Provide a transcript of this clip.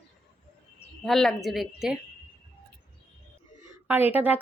ভাল লাগছে দেখতে। আর এটা দেখ।